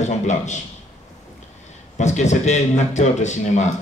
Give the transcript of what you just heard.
Maison Blanche. Parce que c'était un acteur de cinéma.